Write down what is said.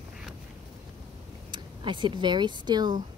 I sit very still.